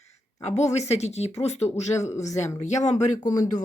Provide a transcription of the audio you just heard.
Або висадіть її просто уже в землю. Я вам би рекомендувала.